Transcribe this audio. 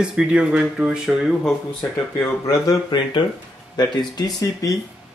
This video I'm going to show you how to set up your Brother printer, that is DCP.